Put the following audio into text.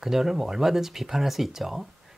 그녀를 뭐 얼마든지 비판할 수 있죠.